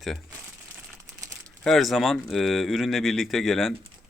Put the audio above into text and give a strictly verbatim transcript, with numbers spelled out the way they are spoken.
Her zaman e, ürünle birlikte gelen.